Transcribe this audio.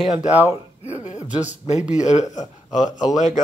Hand out, just maybe a leg.